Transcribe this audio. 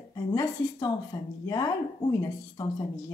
Un assistant familial ou une assistante familiale.